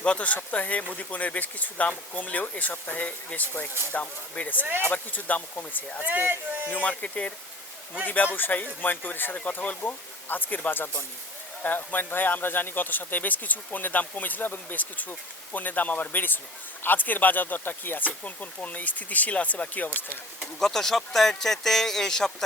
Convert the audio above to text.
গত সপ্তাহে মুদি পণ্যের বেশ কিছু দাম কমলেও এ সপ্তাহে বেশ কয়েকটি দাম বেড়েছে, আবার কিছু দাম কমেছে। আজকে নিউ মার্কেটের মুদি ব্যবসায়ী হুমায়ুন কবিরের সাথে কথা বলবো আজকের বাজার দর নিয়ে। হুমায়ুন ভাই, আমরা জানি গত সপ্তাহে বেশ কিছু পণ্যের দাম কমেছিল এবং বেশ কিছু পণ্যের দাম আবার বেড়েছিল। আজকের বাজার দরটা কি আছে, কোন কোন পণ্য স্থিতিশীল আছে বা কি অবস্থা? গত সপ্তাহের চাইতে এই সপ্তাহে।